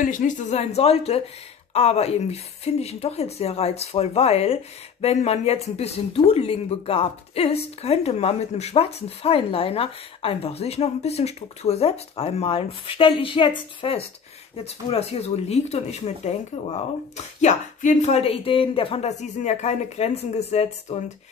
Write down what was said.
Nicht so sein sollte, aber irgendwie finde ich ihn doch jetzt sehr reizvoll, weil wenn man jetzt ein bisschen Doodling begabt ist, könnte man mit einem schwarzen Fineliner einfach sich noch ein bisschen Struktur selbst reinmalen. Stelle ich jetzt fest, jetzt wo das hier so liegt und ich mir denke, wow. Ja, auf jeden Fall der Ideen, der Fantasie sind ja keine Grenzen gesetzt und